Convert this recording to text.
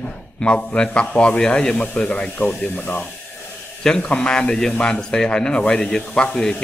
មកកន្លែងប៉ះពាល់វាហើយយើងមកធ្វើកន្លែងកូដយើងម្ដង។អញ្ចឹង command ដែលយើងបានសរសេរហើយហ្នឹងអ្វីដែលយើងខ្វះគឺ។